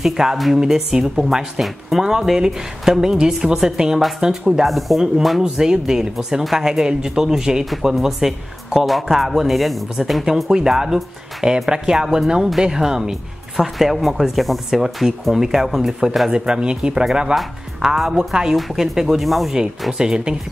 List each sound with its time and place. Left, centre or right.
0.0 s speech: centre
16.3 s speech: centre
20.0 s speech: centre